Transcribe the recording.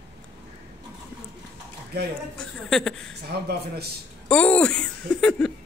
الجاية دي سحاب بقى في نش. اوه.